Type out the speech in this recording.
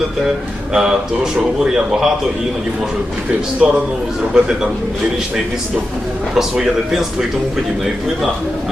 Того, що говорю я багато і іноді можу піти в сторону, зробити там ліричний відступ про своє дитинство і тому подібне. Відповідно,